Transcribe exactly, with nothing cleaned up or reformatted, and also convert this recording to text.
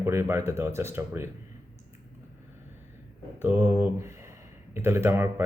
করে বাড়িতে দেওয়ার চেষ্টা করি। তো ইতালিতে আমার।